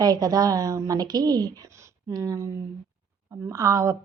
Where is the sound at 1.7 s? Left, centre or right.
Right.